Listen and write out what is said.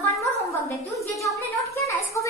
One more homework देती हूँ, ये जो आपने नोट किया ना इसको भी।